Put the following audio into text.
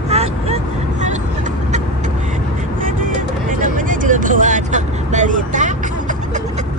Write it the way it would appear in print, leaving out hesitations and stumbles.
Aduh ya, namanya juga bawa anak balita.